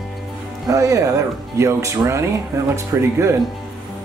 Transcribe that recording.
Oh yeah, that yolk's runny. That looks pretty good.